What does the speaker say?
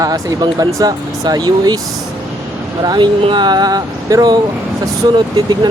Sa ibang bansa, sa US. Maraming mga, pero sa susunod titignan.